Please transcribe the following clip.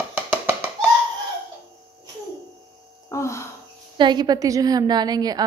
चाय की पत्ती जो है हम डालेंगे।